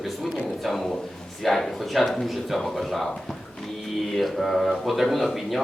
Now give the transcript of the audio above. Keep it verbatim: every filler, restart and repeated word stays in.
Присутнім на цьому святі, хоча дуже цього бажав. І е, подарунок від нього.